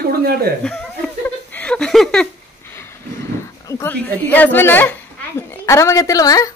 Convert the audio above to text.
ಯಾಸ್ಮಿನ ಆರಾಮಾಗತ್ತಿಲ್ವಾ?